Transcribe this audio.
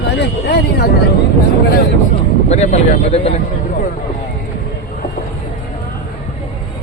ಬನ್ನಿ ಅಮ್ಮಲ್ಗೆ, ಬನ್ನಿ ಬನ್ನಿ.